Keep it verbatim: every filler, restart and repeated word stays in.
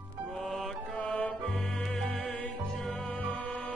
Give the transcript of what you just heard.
Rock of Ages.